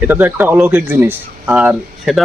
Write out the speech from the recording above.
এটা তো একটা অলৌকিক জিনিস। আর সেটা।